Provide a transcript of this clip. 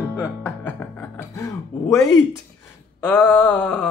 Wait!